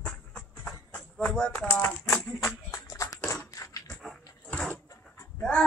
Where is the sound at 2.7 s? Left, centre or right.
Left.